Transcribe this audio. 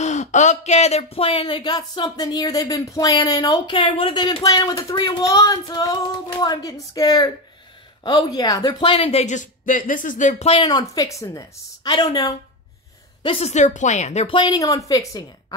Okay, they're planning. They got something here they've been planning. Okay, what have they been planning with the Three of Wands? Oh, boy, I'm getting scared. Oh, yeah, they're planning. They're planning on fixing this. I don't know. This is their plan. They're planning on fixing it.